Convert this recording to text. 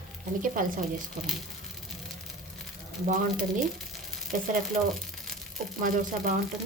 అందుకే పలసగా చేసుకోమని. బాగుంటుంది. పెసరట్లో ఉప్మా దోశ బాగుంటుంది.